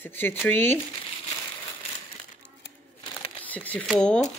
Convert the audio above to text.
63, 64.